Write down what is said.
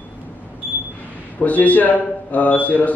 Position 0.